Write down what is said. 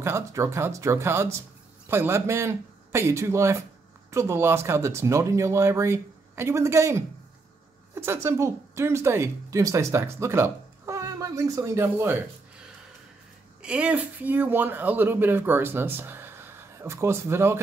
Cards, draw cards, draw cards, play Labman, pay you 2 life, draw the last card that's not in your library, and you win the game. It's that simple. Doomsday. Doomsday Stacks. Look it up. I might link something down below. If you want a little bit of grossness, of course, Vedalken